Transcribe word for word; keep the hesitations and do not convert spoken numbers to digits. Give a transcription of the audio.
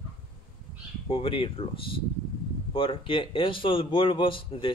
cubrirlos, porque estos bulbos de